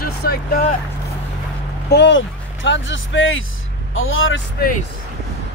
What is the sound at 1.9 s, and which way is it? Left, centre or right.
Speech, left.